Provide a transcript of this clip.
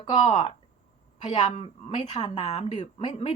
ก็ พยายามไม่ทานน้ำดื่มไม่